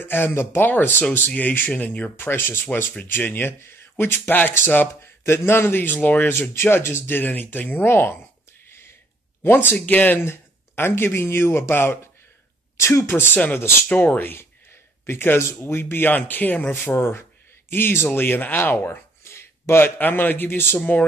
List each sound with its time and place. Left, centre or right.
0.0 s speech: left
7.2 s speech: left
9.4 s speech: left
13.1 s speech: left
13.8 s speech: left
14.2 s speech: left
16.8 s a man's voice: left